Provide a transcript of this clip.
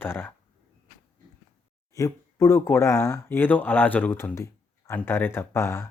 ఎప్పుడూ కూడా ఏదో అలా జరుగుతుంది అంటారే తప్ప.